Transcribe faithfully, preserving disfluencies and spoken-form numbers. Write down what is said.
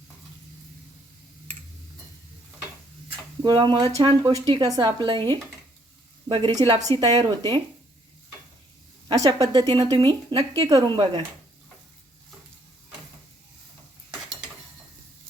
गुळामुळं छान पौष्टिक असं आपलं हे भगरीची लापसी तयार होते. अशा पद्धतीनं तुम्ही नक्की करून बघा.